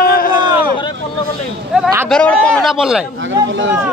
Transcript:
ଆଗରେ ଗୋଟେ ପଲଟା ପଡ଼ିଲା।